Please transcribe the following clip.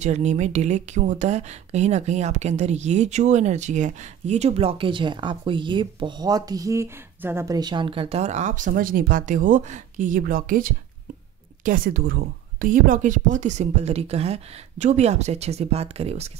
Journey में delay क्यों होता है? कहीं ना कहीं आपके अंदर ये जो एनर्जी है, ये जो ब्लॉकेज है, आपको ये बहुत ही ज़्यादा परेशान करता है और आप समझ नहीं पाते हो कि ये ब्लॉकेज कैसे दूर हो। तो ये ब्लॉकेज बहुत ही सिंपल तरीका है, जो भी आपसे अच्छे से बात करे उसके।